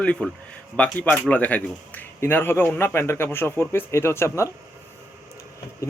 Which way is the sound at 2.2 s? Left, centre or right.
Left.